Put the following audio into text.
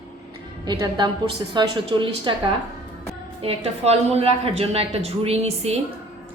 এটার দাম পড়ছে 640 টাকা। একটা ফলমূল রাখার জন্য একটা ঝুড়ি নিছি।